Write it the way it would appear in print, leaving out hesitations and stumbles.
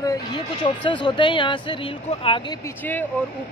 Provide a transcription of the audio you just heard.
ये कुछ ऑप्शंस होते हैं यहाँ से रील को आगे पीछे और।